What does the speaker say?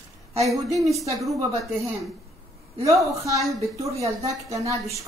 היהודים הסתגרו בבתיהם. לא אוכל בתור ילדה קטנה לשכוח.